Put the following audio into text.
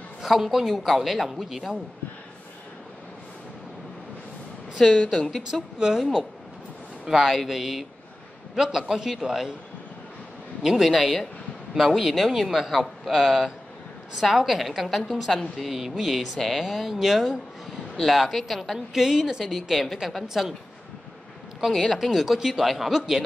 Không có nhu cầu lấy lòng quý vị đâu. Sư từng tiếp xúc với một vài vị rất là có trí tuệ. Những vị này á, mà quý vị nếu như mà học 6 cái hạng căn tánh chúng sanh thì quý vị sẽ nhớ là cái căn tánh trí nó sẽ đi kèm với căn tánh sân. Có nghĩa là cái người có trí tuệ họ rất dễ.